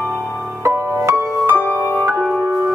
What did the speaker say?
(no speech)